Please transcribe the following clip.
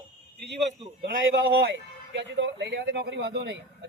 ત્રીજી વસ્તુ, ઘણા એવા હોય કે હજુ તો લઈ લેવા નોકરી, વાંધો નહીં.